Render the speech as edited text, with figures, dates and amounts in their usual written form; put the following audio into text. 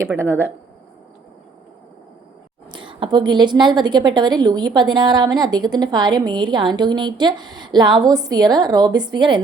പ്പെടുന്നത്. അപ്പോൾ ഗില്ലറ്റിനാൽ വധിക്കപ്പെട്ടവർ ലൂയി 16-ാമന്, അദ്ദേഹത്തിന്റെ ഭാര്യ മേരി ആന്റോയിനേറ്റ്, ലാവോസ്ഫിയർ, റോബിസ്ഫിയർ.